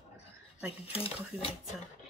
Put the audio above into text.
Like drink coffee by itself.